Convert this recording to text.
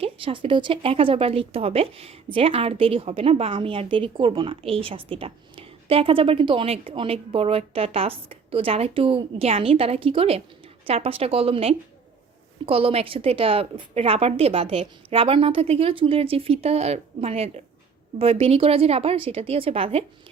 শাস্তিটা হচ্ছে 1000 বার লিখতে হবে যে আর দেরি হবে না বা আমি আর দেরি করব না, এই শাস্তিটা। তো 1000 বার কিন্তু অনেক অনেক বড় একটা টাস্ক। তো যারা একটু জ্ঞানী তারা কি করে, 4-5টা কলম নেয়, কলম একসাথে এটা রাবার দিয়ে বাঁধে। রাবার না থাকলে কি হলো, চুলের যে ফিতা মানে বেনি করা যে রাবার সেটা দিয়ে হচ্ছে বাঁধে।